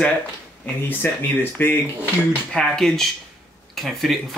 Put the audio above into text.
And he sent me this big, huge package. Can I fit it in front?